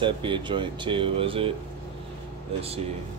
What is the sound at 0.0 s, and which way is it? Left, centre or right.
Speech, centre.